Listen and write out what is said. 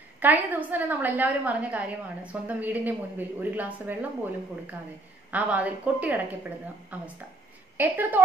കഴിഞ്ഞ ദിവസം തന്നെ നമ്മളെല്ലാവരും അറിഞ്ഞ കാര്യമാണ്, സ്വന്തം വീടിന്റെ മുൻപിൽ ഒരു ഗ്ലാസ് വെള്ളം പോലും കൊടുക്കാതെ ആ വാതിൽ കൊട്ടിയടയ്ക്കപ്പെടുന്ന അവസ്ഥ. എത്രത്തോളം